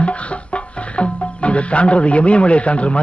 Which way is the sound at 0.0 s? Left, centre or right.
Left.